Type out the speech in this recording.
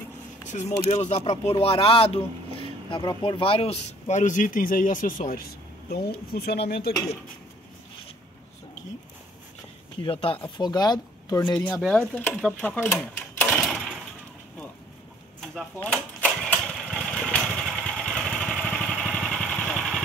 Esses modelos dá pra pôr o arado, dá pra pôr vários, vários itens aí, acessórios. Então, o funcionamento aqui, ó. Isso aqui, que já tá afogado, torneirinha aberta, a gente vai puxar a cordinha. Ó, desafoga.